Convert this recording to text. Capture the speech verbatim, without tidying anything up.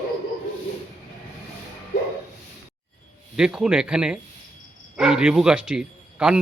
দেখুন, এখানে এই লেবু গাছটির কাণ্ড।